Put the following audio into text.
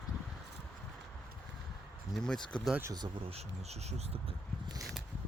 Німецька дача заброшена чи щось таке.